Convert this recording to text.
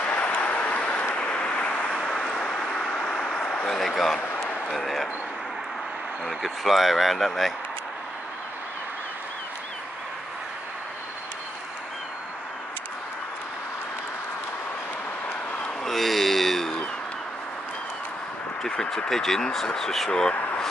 Where they gone? There they are. Having a good fly around, aren't they? Ooh. Different to pigeons, that's for sure.